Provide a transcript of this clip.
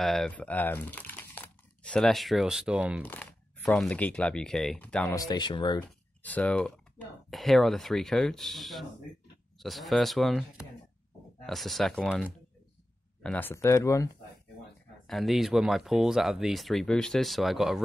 Of Celestial Storm from the Geeklab UK down on Station Road. So here are the three codes. So that's the first one, that's the second one, and that's the third one. And these were my pulls out of these three boosters. So I got a